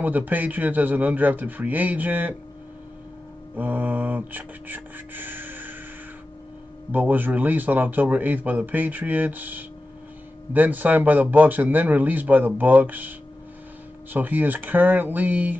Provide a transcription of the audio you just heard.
With the Patriots as an undrafted free agent. But was released on October 8th by the Patriots. Then signed by the Bucs and then released by the Bucs. So he is currently